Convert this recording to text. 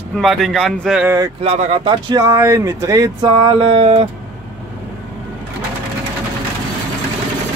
Mal den ganzen Kladderadatsch hier ein mit Drehzahlen.